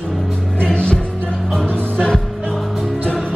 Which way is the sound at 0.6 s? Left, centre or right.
Left.